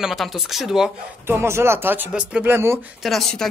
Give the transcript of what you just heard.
Ma tamto skrzydło, to może latać bez problemu. Teraz się tak.